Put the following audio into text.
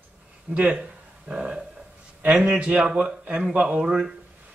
근데 N을 제외하고 M과 O를